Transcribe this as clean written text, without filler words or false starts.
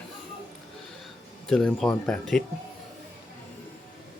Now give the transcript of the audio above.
เจริญพรแปดทิศ